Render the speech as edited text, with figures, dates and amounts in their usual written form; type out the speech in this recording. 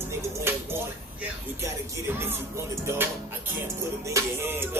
Nigga, we ain't want it. You gotta get it if you want it, dog. I can't put it in your hand.